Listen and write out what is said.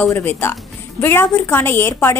கௌரவித்தார். விழாவிற்கான ஏற்பாடு.